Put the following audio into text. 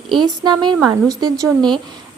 S নামের মানুষদের জন্যে।